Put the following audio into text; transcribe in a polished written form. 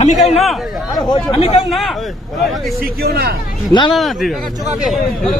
আমি কেউ না, আমি কেউ না। না না না, ঠিক আছে।